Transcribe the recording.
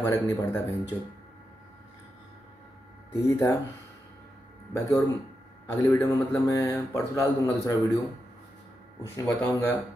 फर्क नहीं पड़ता बहनचोद। तो यही था बाकी। और अगले वीडियो में मतलब मैं परसों डाल दूंगा दूसरा वीडियो, उसमें बताऊंगा।